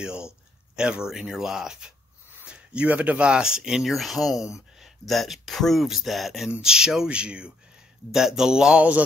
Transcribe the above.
Ever in your life. You have a device in your home that proves that and shows you that the laws of